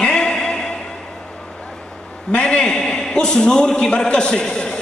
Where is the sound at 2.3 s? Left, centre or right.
Left.